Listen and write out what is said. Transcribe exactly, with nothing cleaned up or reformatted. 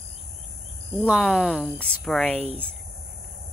Long sprays.